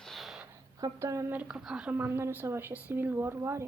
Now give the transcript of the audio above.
Kaptan Amerika Kahramanların Savaşı Civil War var ya.